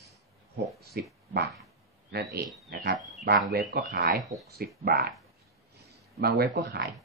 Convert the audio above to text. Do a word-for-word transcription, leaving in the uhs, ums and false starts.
หกสิบ บาท นั่นเองนะครับ บางเว็บก็ขาย หกสิบ บาท บางเว็บก็ขาย